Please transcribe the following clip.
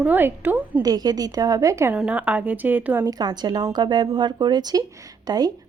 একটু দেখে দিতে হবে, কেননা আগে যেহেতু আমি কাঁচা লঙ্কা ব্যবহার করেছি তাই।